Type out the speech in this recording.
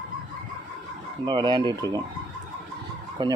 நல்லா விளையாண்டுட்டு இருக்கும். கொஞ்சம்.